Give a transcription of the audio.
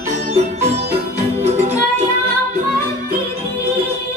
कयामत।